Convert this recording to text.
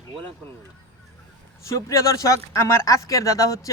সুপ্রিয় দর্শক, আমার আজকের দাদা হচ্ছে।